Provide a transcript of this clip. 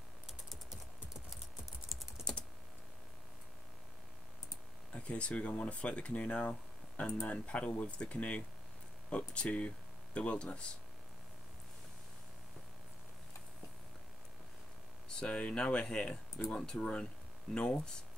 Okay, so we're going to want to float the canoe now and then paddle with the canoe up to the wilderness. So now we're here, we want to run north.